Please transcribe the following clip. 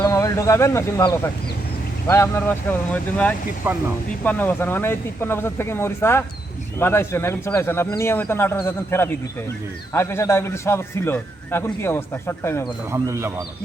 Mobile ঢোকাবেন, machine ভালো থাকবে। ভাই, আপনার বয়স কত মহিউদ্দিন ভাই? 53। 53 বছর, মানে এই 53 বছর থেকে মরিচা বাদাইছেন, এখন ছড়াইছেন। আপনি নিয়মিত নাটোরে যেতেন থেরাপি দিতে, high pressure, diabetes সব ছিল, এখন কি অবস্থা শর্ট টাইমে বলেন? আলহামদুলিল্লাহ ভালো।